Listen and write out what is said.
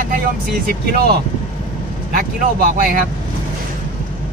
มัธยม 40 กิโล หลักกิโลบอกไว้ครับ